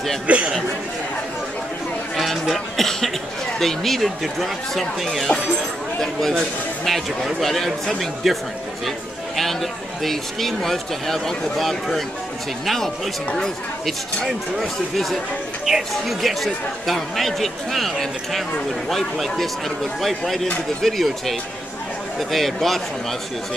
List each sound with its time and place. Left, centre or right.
0.3 s speech: right
2.1 s speech: centre
6.8 s speech: centre
9.4 s speech: centre
15.6 s speech: centre